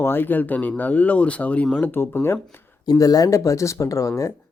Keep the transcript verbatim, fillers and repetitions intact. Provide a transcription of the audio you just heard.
வாய்க்கால் தண்ணி, நல்ல ஒரு சௌகரியமான தோப்புங்க. இந்த லேண்டை பர்ச்சேஸ் பண்ணுறவங்க.